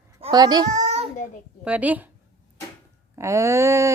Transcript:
เปิดดิ เปิดดิ เออ